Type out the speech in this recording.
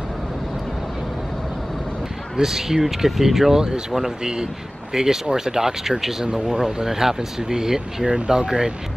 This huge cathedral is one of the biggest Orthodox churches in the world, and it happens to be here in Belgrade.